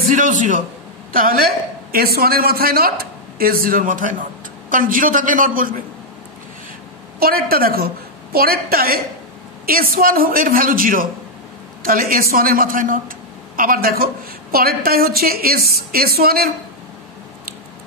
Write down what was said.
0 0, তাহলে এস ওয়ানের মাথায় not, S জিরোর মাথায় নট, কারণ জিরো থাকলে নট বসবে। পরেরটা দেখো, পরেরটায় এস ওয়ান এর ভ্যালু জিরো, তাহলে এস ওয়ানের মাথায় নট. আবার দেখো, পরেরটায় হচ্ছে এস ওয়ানের।